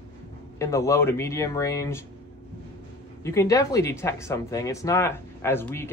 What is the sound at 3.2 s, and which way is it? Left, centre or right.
Speech, centre.